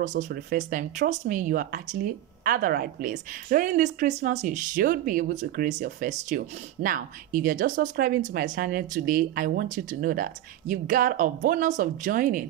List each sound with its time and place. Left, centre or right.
0.0 s speech: right